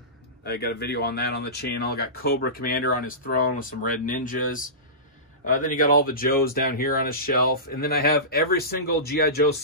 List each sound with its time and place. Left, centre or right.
0.5 s speech: left